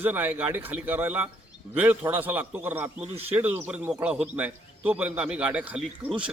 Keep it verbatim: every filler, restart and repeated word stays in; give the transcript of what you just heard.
आहे, गाडी खाली करायला वेळ थोडासा लागतो, कारण आतमधून शेड जोपर्यंत मोकळा होत नाही तोपर्यंत आम्ही गाड्या खाली करू शकत.